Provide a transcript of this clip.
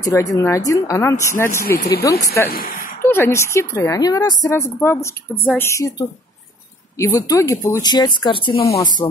Один на один, она начинает жалеть. Ребенок тоже, они же хитрые, они раз сразу к бабушке под защиту. И в итоге получается картина маслом.